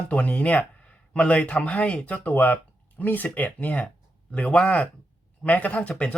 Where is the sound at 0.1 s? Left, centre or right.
Left.